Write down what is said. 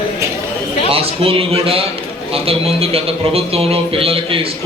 ఆ స్కూల్ కూడా అంతకుముందు గత ప్రభుత్వంలో పిల్లలకి.